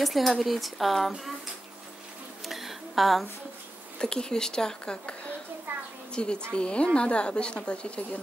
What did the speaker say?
Если говорить о таких вещах, как DVD, надо обычно платить 1